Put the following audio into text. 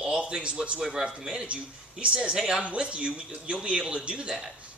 All things whatsoever I've commanded you. He says, hey, I'm with you. You'll be able to do that.